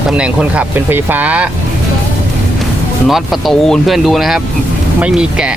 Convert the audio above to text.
ตำแหน่งคนขับเป็นไฟฟ้า น็อตประตูเพื่อนดูนะครับ ไม่มีแกะ